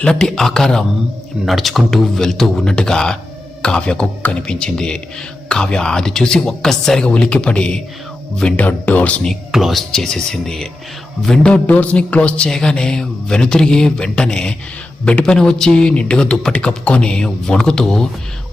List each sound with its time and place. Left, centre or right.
0.0 s speech: centre
1.5 s speech: centre
7.1 s speech: left
8.5 s speech: left
9.5 s speech: centre
9.9 s speech: centre
11.6 s speech: left; by 18.1 s centre